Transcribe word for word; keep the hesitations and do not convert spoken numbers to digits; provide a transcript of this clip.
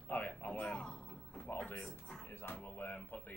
Oh yeah, I'll um, what I'll do is I will um, put the.